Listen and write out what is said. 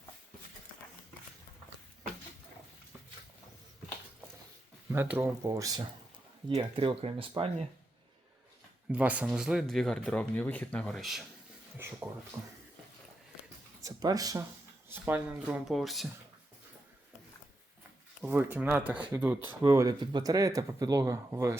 На другому поверсі є три окремі спальні, два санузли, дві гардеробні, вихід на горище, якщо коротко. Це перша спальня на другому поверсі. В кімнатах йдуть виводи під батареї та по підлогу в